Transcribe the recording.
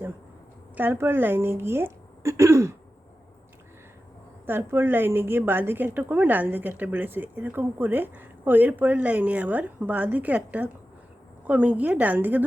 তারপর লাইনে গিয়ে বাঁ দিকে একটা কমে ডান দিকে একটা বেড়েছে, এরকম করে। ও এরপরের লাইনে আবার বাঁ দিকে একটা কমে গিয়ে ডান দিকে।